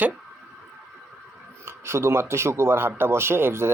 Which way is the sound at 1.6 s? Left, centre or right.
Right.